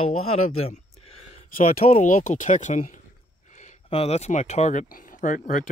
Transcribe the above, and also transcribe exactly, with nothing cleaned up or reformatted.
A lot of them. So I told a local Texan, uh, that's my target right, right there.